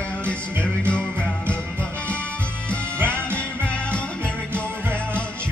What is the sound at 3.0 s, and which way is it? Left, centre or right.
Music, right.